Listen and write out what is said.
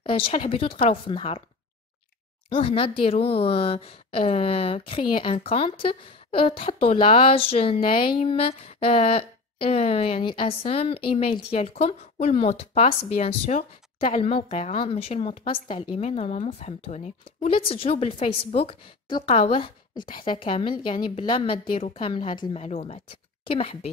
شحال حبيتو تقراو في النهار. وهنا ديروا créer un compte، تحطوا l'âge، name، يعني الاسم، ايميل ديالكم وال mot de passe bien sûr تاع الموقع، ماشي ال mot de passe تاع الإيميل. Normalement فهمتوني. ولا تسجلوا بالفيسبوك تلقاوه لتحت كامل، يعني بلا ما ديروا كامل هاد المعلومات كيما حبيت.